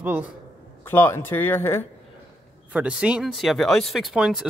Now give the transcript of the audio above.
Cloth interior here for the seatings. You have your ISOFIX points.